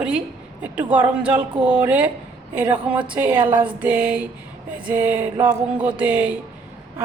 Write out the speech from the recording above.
করি, একটু গরম জল করে এরকম হচ্ছে এলাচ দেই, এই যে লবঙ্গ দেই।